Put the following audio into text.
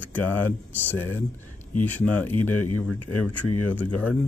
God said, Ye shall not eat of every tree of the garden?